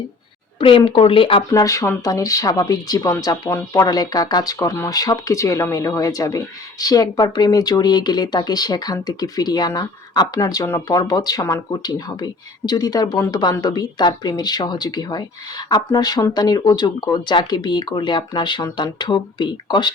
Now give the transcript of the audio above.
প্রেম করলে আপনার সন্তানের স্বাভাবিক জীবনযাপন, পড়ালেখা, কাজকর্ম সব কিছু এলোমেলো হয়ে যাবে। সে একবার প্রেমে জড়িয়ে গেলে তাকে সেখান থেকে ফিরিয়ে আনা আপনার জন্য পর্বত সমান কঠিন হবে, যদি তার বন্ধু বান্ধবী তার প্রেমের সহযোগী হয়। আপনার সন্তানের অযোগ্য, যাকে বিয়ে করলে আপনার সন্তান ঠকবে, কষ্ট।